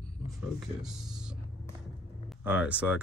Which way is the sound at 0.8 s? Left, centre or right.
Centre.